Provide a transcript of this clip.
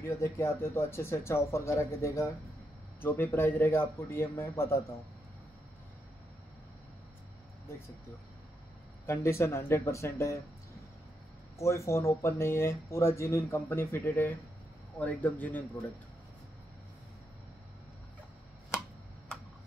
Video देख के आते हो तो अच्छे से अच्छा ऑफर करा के देगा। जो भी प्राइस रहेगा आपको DM में बताता हूँ। देख सकते हो कंडीशन 100% है, कोई फ़ोन ओपन नहीं है, पूरा genuine company fitted है और एकदम जेन्युइन प्रोडक्ट।